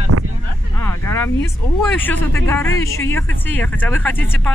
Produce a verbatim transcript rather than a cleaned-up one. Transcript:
А, гора вниз. Ой, еще с этой горы еще ехать и ехать. А вы хотите по